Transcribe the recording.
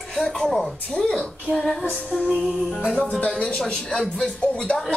Hair color, damn. ¿Qué harás de mí? I love the dimension she embraced. Oh, with that.